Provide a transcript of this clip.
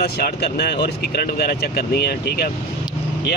Short करना है और इसकी करंट वगैरह चेक करनी है, ठीक है। ये।